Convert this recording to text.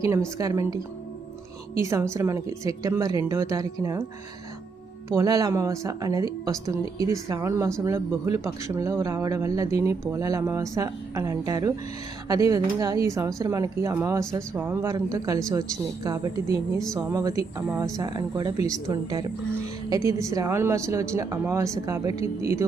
నమస్కారం అండి. ఈ సంవత్సరం మనకి సెప్టెంబర్ 2వ తారీఖున పోలాల అమావాస్య అనేది వస్తుంది. ఇది శ్రావణ మాసంలో బహుళ పక్షంలో రావడం వల్ల దీన్ని పోలాల అమావాస్య అని అంటారు. అదేవిధంగా ఈ సంవత్సరం మనకి అమావాస్య సోమవారంతో కలిసి వచ్చింది కాబట్టి దీన్ని సోమవతి అమావాస్య అని కూడా పిలుస్తుంటారు. అయితే ఇది శ్రావణ మాసంలో వచ్చిన అమావాస్య కాబట్టి ఇది.